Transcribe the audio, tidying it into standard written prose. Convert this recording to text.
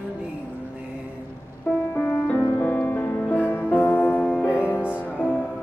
Land.